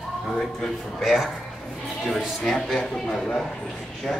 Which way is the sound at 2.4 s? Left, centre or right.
Centre.